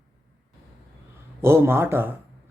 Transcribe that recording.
ఓ మాట.